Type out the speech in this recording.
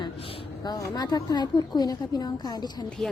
ก็มาทักทายพูดคุยนะคะ พี่น้องค่ะดิฉันเพียง